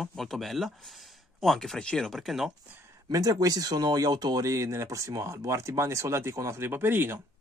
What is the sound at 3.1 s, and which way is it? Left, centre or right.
Speech, right.